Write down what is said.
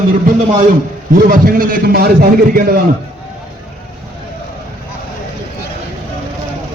നിർബന്ധമായും ഇരുവശങ്ങളിലേക്കും മാറി സഹകരിക്കേണ്ടതാണ്.